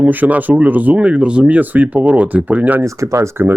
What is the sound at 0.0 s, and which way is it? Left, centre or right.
Speech, right.